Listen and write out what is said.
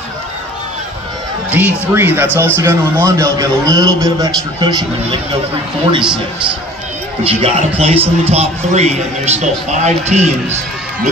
D3, that's El Segundo and Lawndale, get a little bit of extra cushion there. They can go 346. But you got to place in the top three, and there's still five teams.